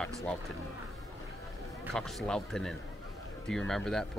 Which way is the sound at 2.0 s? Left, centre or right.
Centre.